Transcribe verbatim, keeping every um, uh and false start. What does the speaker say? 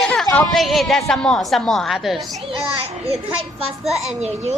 Okay, okay, that's some more, some more others. Uh, you type faster and you use.